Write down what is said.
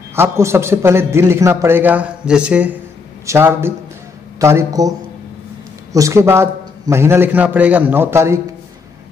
आपको सबसे पहले दिन लिखना पड़ेगा, जैसे 4 तारीख को। उसके बाद महीना लिखना पड़ेगा 9 तारीख।